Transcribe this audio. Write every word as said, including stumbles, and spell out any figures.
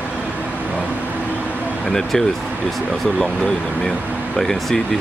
Uh, and the tail is, is also longer in the male. But you can see this.